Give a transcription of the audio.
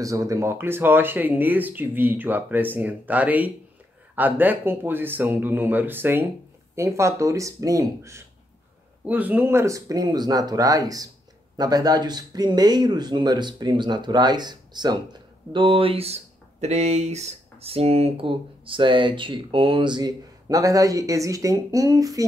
Professor Demóclis Rocha e neste vídeo apresentarei a decomposição do número 100 em fatores primos. Os números primos naturais, na verdade os primeiros números primos naturais são 2, 3, 5, 7, 11. Na verdade existem